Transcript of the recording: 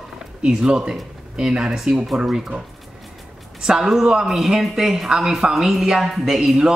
Islote in Arecibo, Puerto Rico. Saludo a mi gente, a mi familia de Islote.